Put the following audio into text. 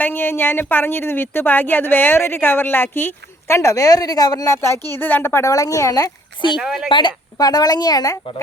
ഞാൻ പറഞ്ഞിരുന്നു വിത്ത് പാകി അത് വേറൊരു കവറിലാക്കി. കണ്ടോ, വേറൊരു കവറിനകത്താക്കി. ഇത് കണ്ട പടവളങ്ങിയാണ്. പടവളങ്ങിയാണ്.